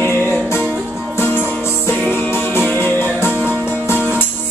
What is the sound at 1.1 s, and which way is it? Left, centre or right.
Music, left.